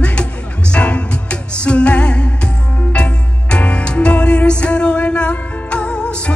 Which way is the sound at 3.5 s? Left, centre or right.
Left.